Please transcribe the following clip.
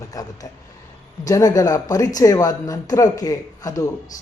ಬೇಕಾಗುತ್ತೆ. ಜನಗಳ ಪರಿಚಯವಾದ ನಂತರಕ್ಕೆ ಅದು.